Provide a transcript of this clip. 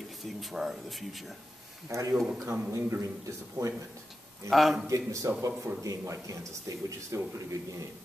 Thing for the future. How do you overcome lingering disappointment and getting yourself up for a game like Kansas State, which is still a pretty good game?